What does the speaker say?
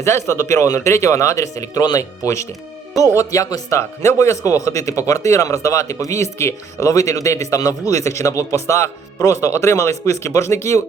Хозяйства до 1.03 на адрес электронной почты. Ну, от якось так. Не обов'язково ходити по квартирам, роздавати повістки, ловити людей десь там на вулицях чи на блокпостах. Просто отримали списки боржників.